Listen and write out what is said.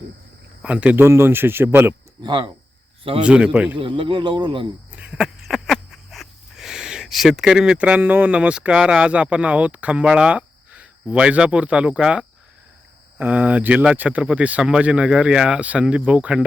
आणि ते 200-200चे बल्ब. हा. जुने पहिले. लग्न लावलं आम्ही. शेतकरी मित्रांनो, नमस्कार. आज आपण आहोत खंबाळा, वैजापूर तालुका, जिल्हा छत्रपती संभाजीनगर या संदीप भाऊ खंडा.